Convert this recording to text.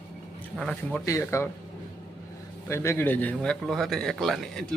આનાથી મોટી એક આવે તો એ બગડે જાય. હું એકલો હતો, એકલા નહીં એટલે.